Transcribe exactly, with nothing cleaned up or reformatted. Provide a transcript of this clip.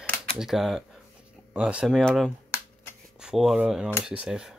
It's got uh, semi-auto, full auto, and obviously safe.